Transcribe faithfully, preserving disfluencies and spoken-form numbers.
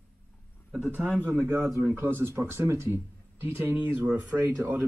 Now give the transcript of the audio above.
At the times when the guards were in closest proximity, detainees were afraid to audibly.